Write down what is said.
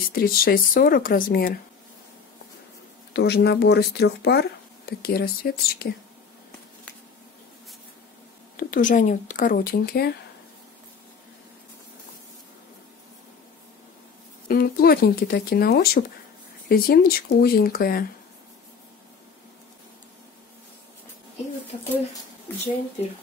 36-40 размер. Тоже набор из трех пар. Такие расцветочки. Тут уже они вот коротенькие. Ну, плотненькие такие на ощупь. Резиночка узенькая. И вот такой джемпер.